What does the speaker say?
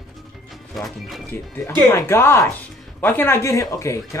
So I can get this. Oh my gosh! Why can't I get him? Okay, can